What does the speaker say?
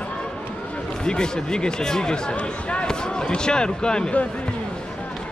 Двигайся, двигайся, двигайся. Отвечай руками.